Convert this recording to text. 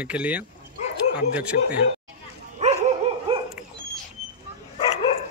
के लिए आप देख सकते हैं।